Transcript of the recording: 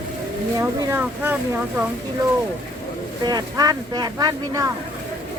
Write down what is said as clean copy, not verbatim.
เหนียวพี่น้องข้าวเหนียว2 กิโล8,000 8,000พี่น้อง